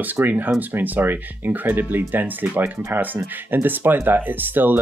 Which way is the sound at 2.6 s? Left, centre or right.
Right.